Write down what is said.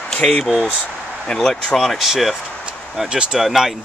Cables and electronic shift, just night and